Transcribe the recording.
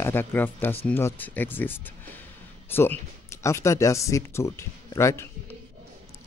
Other graph does not exist. So after the asymptote, right?